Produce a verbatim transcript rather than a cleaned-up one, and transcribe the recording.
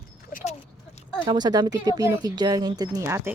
Tapos sa dami ti pipino kidjay nga inted ni ate.